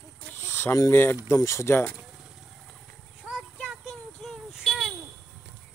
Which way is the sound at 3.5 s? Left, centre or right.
Centre.